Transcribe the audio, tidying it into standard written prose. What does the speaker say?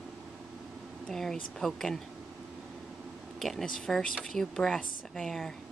There he's poking, getting his first few breaths of air.